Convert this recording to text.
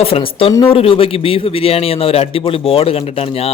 friends, 90 രൂപയ്ക്ക് beef biryani എന്ന ഒരു അടിപൊളി ബോർഡ് കണ്ടിട്ടാണ് ഞാൻ